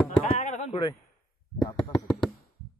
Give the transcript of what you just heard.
कुठे?